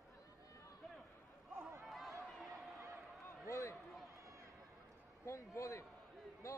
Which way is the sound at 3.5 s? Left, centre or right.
Left.